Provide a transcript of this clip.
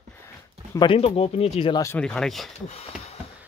बठीन तो गोपनीय चीज़ है लास्ट में दिखाने की।